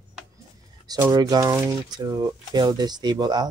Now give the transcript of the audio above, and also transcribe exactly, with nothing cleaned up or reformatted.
So we're going to fill this table out.